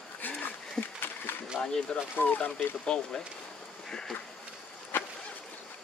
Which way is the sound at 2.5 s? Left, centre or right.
Left.